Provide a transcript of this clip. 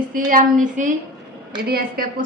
নিছি, আম নিছি, এটি আজকে।